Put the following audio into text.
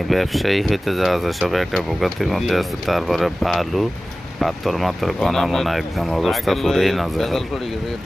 ব্যবসায়ী হইতে যা আছে সবাই একটা ভোগান্তির মধ্যে আছে। তারপরে বালু পাথর মাথর কণা মোনা একদম অবস্থা পুরোই নাজেহাল।